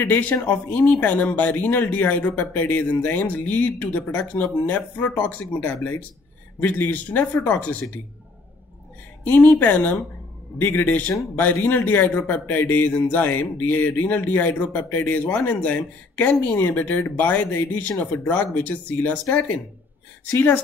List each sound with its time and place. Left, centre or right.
0.0 s a man's voice: left
9.2 s a man's voice: left
20.3 s a man's voice: left